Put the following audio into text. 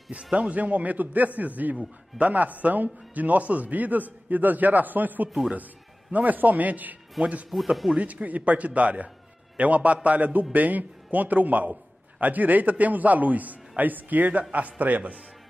Estamos em um momento decisivo da nação, de nossas vidas e das gerações futuras. Não é somente uma disputa política e partidária, é uma batalha do bem contra o mal. À direita temos a luz, à esquerda as trevas.